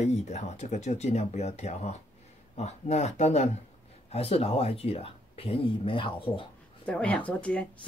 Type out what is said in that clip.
意的哈，这个就尽量不要挑哈。啊，那当然还是老话一句啦，便宜没好货。对，我想说今天。